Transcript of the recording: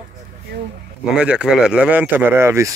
Jó. Na megyek veled, Levente, mert elvisz.